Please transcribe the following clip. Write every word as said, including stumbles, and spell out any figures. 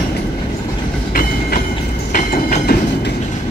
(no speech)